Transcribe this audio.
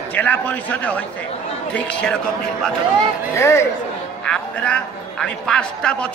জেলা পরিষদে হয়েছে, ঠিক সেরকম নির্বাচন। আপনারা, আমি 5টা বছর।